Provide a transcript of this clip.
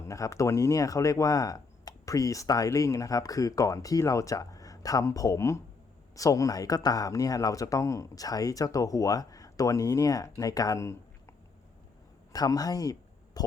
นะครับ ตัวนี้เนี่ยเขาเรียกว่า pre styling นะครับ คือก่อนที่เราจะทำผม ทรงไหนก็ตามเนี่ยเราจะต้องใช้เจ้าตัวหัวตัวนี้เนี่ยในการ ทำให้